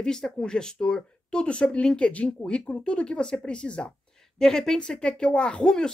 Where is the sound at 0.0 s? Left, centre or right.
Centre.